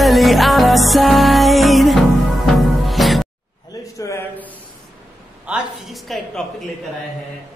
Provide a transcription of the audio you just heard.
On our side. Hello students, आज physics का एक टॉपिक लेकर आए हैं।